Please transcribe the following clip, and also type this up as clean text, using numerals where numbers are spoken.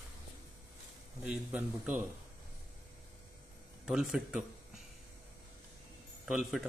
ಇದು ಬಂದ್ಬಿಟ್ಟು 12 feet. 12 feet.